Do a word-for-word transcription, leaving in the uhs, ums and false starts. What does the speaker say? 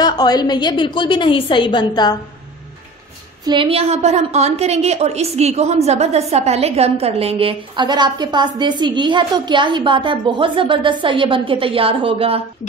Oil में ये बिल्कुल भी नहीं सही बनता। फ्लेम यहाँ पर हम ऑन करेंगे और इस घी को हम ज़बरदस्त सा पहले गर्म कर लेंगे। अगर आपके पास देसी घी है तो क्या ही बात है, बहुत ज़बरदस्त सा ये बनके तैयार होगा।